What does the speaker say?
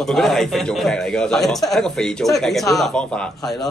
嗰啲係肥皂劇嚟嘅，我想講係一個肥皂劇嘅表達方法。係咯。